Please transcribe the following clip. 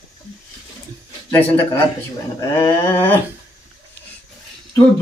દર્શન તો કરવા જ પછી. તું.